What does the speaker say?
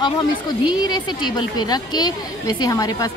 अब हम इसको धीरे से टेबल पे रख के, वैसे हमारे पास।